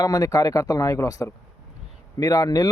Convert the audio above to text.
మంది కార్యకర్తల నాయకులు వస్తారు. మీరు ఆ నెల్లూరు.